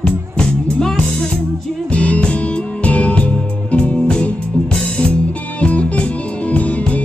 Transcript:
My friend Jimmy.